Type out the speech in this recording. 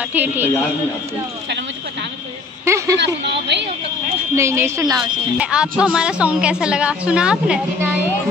ठीक ठीक। तैयार नहीं आपको। चलो मुझे पता नहीं, सुनाओ भाई। नहीं नहीं, सुनाओ सुनाओ। आपको हमारा सॉन्ग कैसा लगा? सुना आपने?